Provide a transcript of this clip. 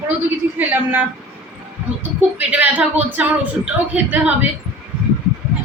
তো কিছু খেলাম না, আমার তো খুব পেটে ব্যথা করছে, আমার ওষুধটাও খেতে হবে।